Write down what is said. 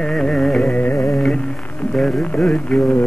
दर्द जो।